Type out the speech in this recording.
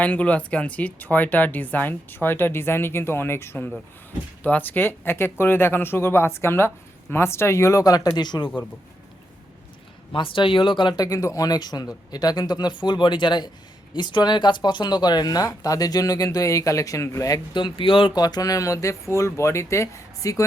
ডিজাইনগুলো আজকে আনছি, ছয়টা ডিজাইন, ছয়টা ডিজাইনই কিন্তু অনেক সুন্দর। তো আজকে এক এক করে দেখানো শুরু করবো। আজকে আমরা মাস্টার ইয়েলো কালারটা দিয়ে শুরু করব। মাস্টার ইয়েলো কালারটা কিন্তু অনেক সুন্দর। এটা কিন্তু আপনার ফুল বডি, যারা স্টোনের কাজ পছন্দ করেন না তাদের জন্য কিন্তু এই কালেকশনগুলো একদম পিওর কটনের মধ্যে ফুল বডিতে সিকোয়েন্স।